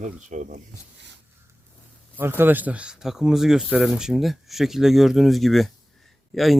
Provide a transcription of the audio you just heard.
Arkadaşlar takımımızı gösterelim şimdi. Şu şekilde gördüğünüz gibi yayın.